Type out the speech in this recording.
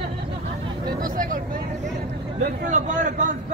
Que no se golpee. Look for the butter bounce.